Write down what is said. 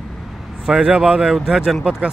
फैजाबाद अयोध्या जनपद का।